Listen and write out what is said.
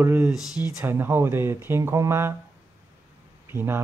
日西沉后的天空吗？皮纳。